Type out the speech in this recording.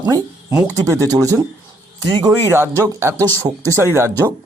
আপনি মুক্তি পেতে চলেছেন। ত্রিগ্রহী রাজযোগ এত শক্তিশালী রাজযোগ।